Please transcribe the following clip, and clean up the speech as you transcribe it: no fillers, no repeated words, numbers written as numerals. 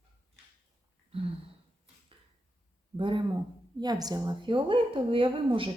Беремо, я взяла фіолетовий, а ви можете.